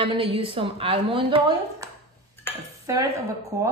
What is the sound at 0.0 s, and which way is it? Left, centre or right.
A woman's voice, centre.